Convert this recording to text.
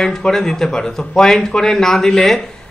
করে দিতে পারো। তো পয়েন্ট করে না দিলে